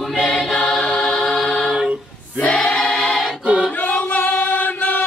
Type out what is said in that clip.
Seko. Yo wana.